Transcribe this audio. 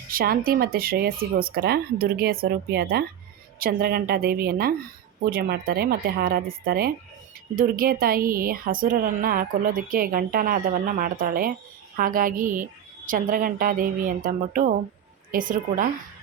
ಶಾಂತಿ ಮತ್ತು ಶ್ರೇಯಸ್ಸಿಗೋಸ್ಕರ ದುರ್ಗೆಯ ಸ್ವರೂಪಿಯಾದ ಚಂದ್ರಘಂಟಾ ದೇವಿಯನ್ನು ಪೂಜೆ ಮಾಡ್ತಾರೆ ಮತ್ತು ಆರಾಧಿಸ್ತಾರೆ. ದುರ್ಗೆ ತಾಯಿ ಅಸುರರನ್ನು ಕೊಲ್ಲೋದಕ್ಕೆ ಘಂಟಾನಾದವನ್ನು ಮಾಡ್ತಾಳೆ. ಹಾಗಾಗಿ ಚಂದ್ರಘಂಟಾ ದೇವಿ ಅಂತಂದ್ಬಿಟ್ಟು ಹೆಸರು ಕೂಡ.